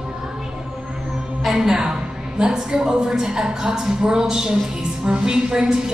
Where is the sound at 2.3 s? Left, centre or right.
Centre.